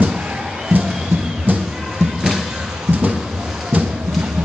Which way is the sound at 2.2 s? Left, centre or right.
Centre.